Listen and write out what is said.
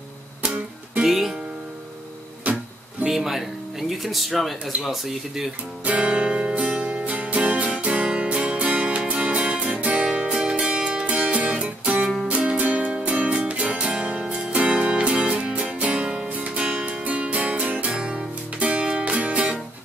D, B minor. And you can strum it as well, so you could do.